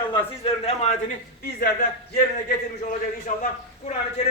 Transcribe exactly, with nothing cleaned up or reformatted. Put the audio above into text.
İnşallah sizlerin de emanetini bizler de yerine getirmiş olacağız inşallah. Kur'an-ı Kerim.